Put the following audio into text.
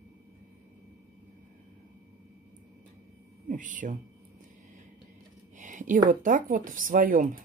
И все. И вот так вот в своем